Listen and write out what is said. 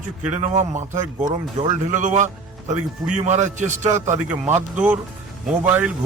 কেড়ে নেওয়া, মাথায় গরম জল ঢেলে দেওয়া, তাদেরকে পুড়িয়ে মারার চেষ্টা, তাদেরকে মারধর, মোবাইল।